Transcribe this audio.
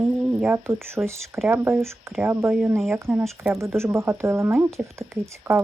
І я тут щось шкрябаю, шкрябаю, ніяк не нашкрябаю. Дуже багато елементів, такий цікавий.